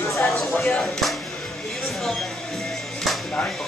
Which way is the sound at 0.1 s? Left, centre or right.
Centre.